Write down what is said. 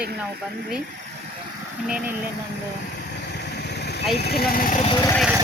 ಈಗ ನಾವು ಬಂದ್ವಿ. ಇನ್ನೇನಿಲ್ಲ, ಇನ್ನೊಂದು 5 ಕಿಲೋಮೀಟ್ರ್ ದೂರದಾಗಿದೆ.